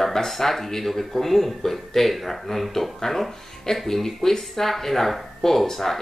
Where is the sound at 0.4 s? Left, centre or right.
Centre.